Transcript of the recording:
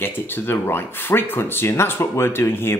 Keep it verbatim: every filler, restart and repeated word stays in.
Get it to the right frequency. And that's what we're doing here.